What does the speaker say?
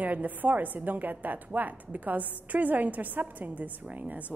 You're in the forest, you don't get that wet because trees are intercepting this rain as well.